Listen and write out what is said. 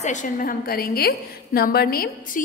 Session में हम करेंगे नंबर नेम 3।